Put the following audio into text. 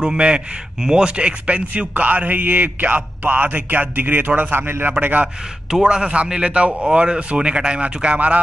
में most expensive car है ये। क्या बात है, क्या दिख रही है। थोड़ा सामने लेना पड़ेगा, थोड़ा सा सामने लेता हूँ और सोने का टाइम आ चुका है हमारा।